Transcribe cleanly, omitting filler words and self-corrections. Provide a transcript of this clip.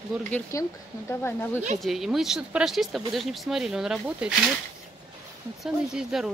Бургер Кинг? Ну давай на выходе. И мы что-то прошли с тобой, даже не посмотрели, он работает, нет. Но цены здесь дороже.